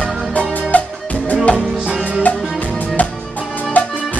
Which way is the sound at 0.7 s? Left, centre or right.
Left.